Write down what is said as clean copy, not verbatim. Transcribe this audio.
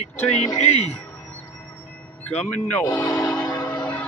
18E coming north.